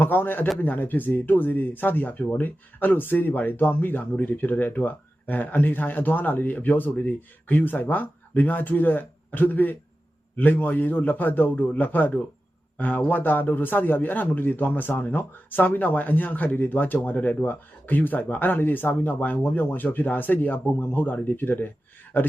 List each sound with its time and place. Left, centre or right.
0.0 s speech: left